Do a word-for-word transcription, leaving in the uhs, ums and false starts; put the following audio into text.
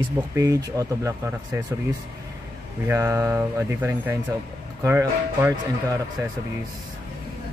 Facebook page, Autoblock Car Accessories. We have a different kinds of car parts and car accessories.